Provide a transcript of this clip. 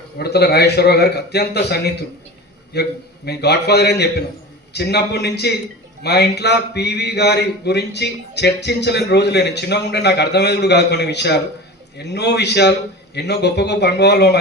ఉడతల రాజేశ్వరరావు గారికి అత్యంత సన్నిహితుడు. మేము గాడ్ ఫాదర్ అని చెప్పినాం. చిన్నప్పటి నుంచి మా ఇంట్లో పివి గారి గురించి చర్చించలేని రోజులే. నేను చిన్నగా ఉంటే నాకు అర్థమయ్యేది కూడా కాదు కొన్ని విషయాలు, ఎన్నో విషయాలు, ఎన్నో గొప్ప గొప్ప అనుభవాలు.